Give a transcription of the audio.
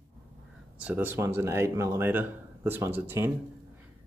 So this one's an 8mm, this one's a 10.